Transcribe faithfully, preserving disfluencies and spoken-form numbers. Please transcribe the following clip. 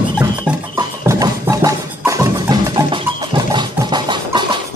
(no speech)